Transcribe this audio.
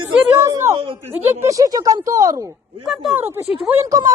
Серйозно? Ідіть пишіть у контору. В контору пишіть, воєнкомат.